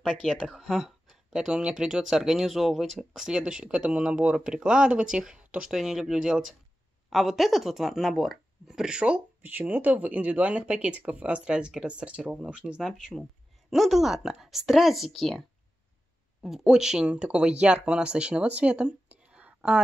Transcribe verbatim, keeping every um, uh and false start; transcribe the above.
Пакетах. Ха. Поэтому мне придется организовывать к следующему, к этому набору, перекладывать их, то, что я не люблю делать. А вот этот вот набор пришел почему-то в индивидуальных пакетиках, а стразики рассортированы, уж не знаю почему. Ну да ладно, стразики очень такого яркого насыщенного цвета.